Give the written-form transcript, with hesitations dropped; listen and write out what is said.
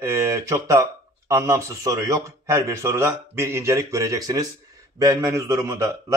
Çok da anlamsız soru yok. Her bir soruda bir incelik göreceksiniz. Beğenmeniz durumunda.